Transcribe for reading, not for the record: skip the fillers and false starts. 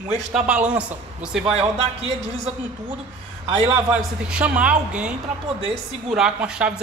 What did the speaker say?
Um eixo da balança. Você vai rodar aqui, ele desliza com tudo. Aí lá vai, você tem que chamar alguém para poder segurar com a chave.